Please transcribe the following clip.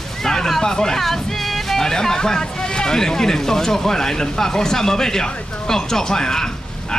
来200块来，来200块，紧来紧来，动作快来，200块，啥无买著，动作快啊！来。